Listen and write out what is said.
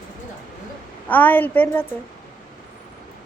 వెళ్ళిపోయిన రాత.